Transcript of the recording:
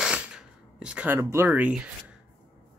It's kind of blurry.